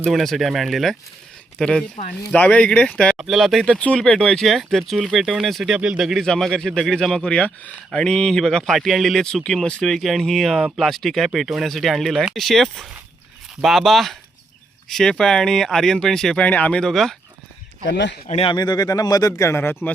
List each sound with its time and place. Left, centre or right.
0.1 s speech: centre
1.5 s speech: centre
3.2 s speech: centre
3.8 s speech: left
4.4 s speech: centre
5.7 s speech: centre
6.0 s a man's voice: centre
6.2 s speech: centre
8.0 s speech: centre
9.2 s speech: centre
16.4 s speech: left
16.7 s speech: centre
18.8 s speech: left
19.4 s speech: left